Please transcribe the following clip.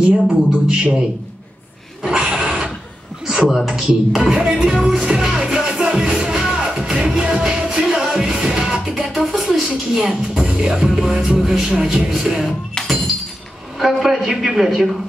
Я буду чай. Сладкий. Эй, девушка, красавица, ты мне очень нравишься. Ты готов услышать нет? Я поймаю твой кошачий взгляд. Как пройти в библиотеку?